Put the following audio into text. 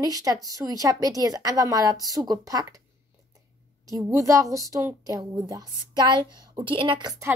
Nicht dazu. Ich habe mir die jetzt einfach mal dazu gepackt. Die Wither-Rüstung, der Wither Skull und die Enderkristalle.